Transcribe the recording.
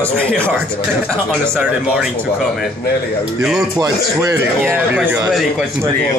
Very hard on a Saturday morning to come in. You look quite sweaty, all of you Yeah, quite guys. Sweaty, quite sweaty.